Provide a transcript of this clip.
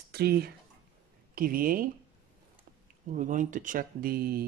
3 kVA. We're going to check the